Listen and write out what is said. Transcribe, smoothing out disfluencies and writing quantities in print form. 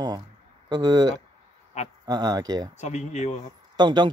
ก็คือ ครับ อัด โอเค สวิงเอวครับ ต้อง